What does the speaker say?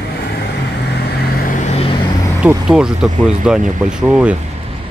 Тут тоже такое здание большое.